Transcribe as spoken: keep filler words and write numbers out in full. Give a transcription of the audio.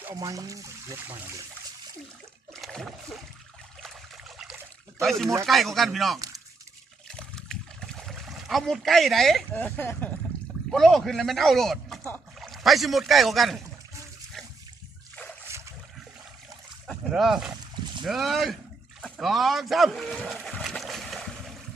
เอาไม้เฮ็ดใหม่เลย ไปสิหมดใกล้กว่ากันพี่น้อง เอาหมดใกล้ไหนโปโลขึ้นแล้วมันเอาโลด ไปสิหมดใกล้กว่ากัน เด้อ หนึ่ง สองสาม